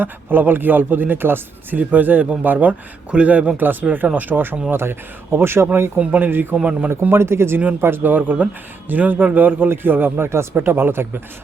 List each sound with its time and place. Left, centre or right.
0.0 s a man's voice: right
6.0 s speech: centre
7.0 s a man's voice: right